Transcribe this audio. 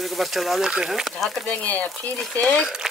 एक बार चला लेते हैं, ढक देंगे। फिर इसे।